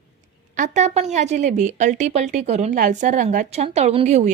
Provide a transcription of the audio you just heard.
आता आपण ह्या जिलेबी अलटी पलटी करून लालसर रंगात छान तळून घेऊया.